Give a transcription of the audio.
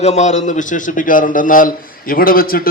എന്ന് വിശേഷിപ്പിക്കാറുണ്ട്. എന്നാൽ ഇവിടെ വെച്ചിട്ട്.